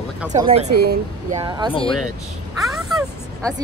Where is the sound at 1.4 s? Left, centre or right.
Centre.